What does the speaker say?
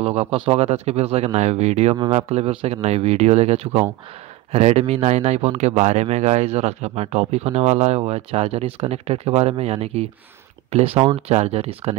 लोग, आपका स्वागत है आज के फिर से एक नए वीडियो में। मैं आपके लिए फिर से एक नई वीडियो लेकर चुका हूँ Redmi 9i phone के बारे में गाइज। और आज का अपना टॉपिक होने वाला है वो है charger is connected के बारे में, यानी कि play sound charger is.